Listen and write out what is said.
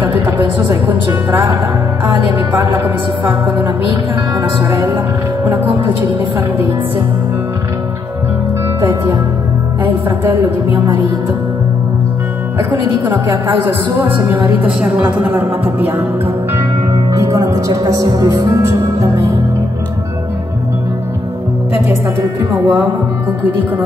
Tutta pensosa e concentrata, Alia mi parla come si fa con un'amica, una sorella, una complice di nefandezze. Petya è il fratello di mio marito. Alcuni dicono che a causa sua se mio marito si è arruolato nell'Armata Bianca. Dicono che cercasse un rifugio da me. Petya è stato il primo uomo con cui dicono